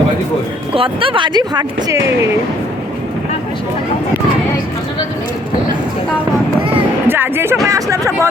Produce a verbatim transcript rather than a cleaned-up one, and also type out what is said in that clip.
কত বাজি ফাটছে। যা যে সময় আসলাম সব।